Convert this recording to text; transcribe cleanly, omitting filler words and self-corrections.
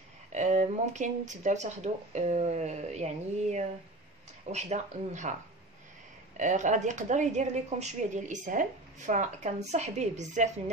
ممكن تبداو تاخذوا يعني وحده النهار. غادي يقدر يدير لكم شوية ديال الاسهال، فكنصح به بزاف.